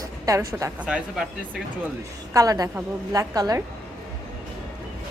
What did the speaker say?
1300 টাকা। সাইজ হবে 38 থেকে 44। কালার দেখাবো, ব্ল্যাক কালার।